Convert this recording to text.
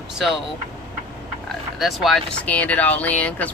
So that's why I just scanned it all in, because